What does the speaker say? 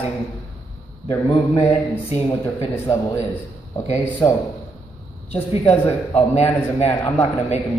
Their movement and seeing what their fitness level is. Okay, so just because a man is a man, I'm not going to make him